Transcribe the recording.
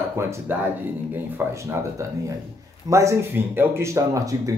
Quantidade, ninguém faz nada, tá nem aí. Mas enfim, é o que está no artigo